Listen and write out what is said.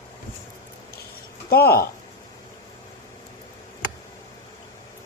ก็